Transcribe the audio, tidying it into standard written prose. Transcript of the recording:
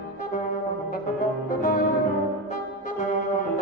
(no speech)